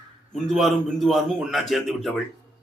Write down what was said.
முன்துவாரும் பின்துவாரமும் ஒன்றா சேர்ந்து விட்டவள்.